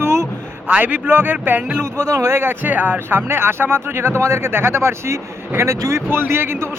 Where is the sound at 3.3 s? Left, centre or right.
Right.